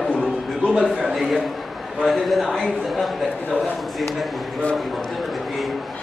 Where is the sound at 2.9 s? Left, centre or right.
Centre.